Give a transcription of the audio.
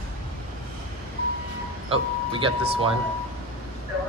Oh, we get this one.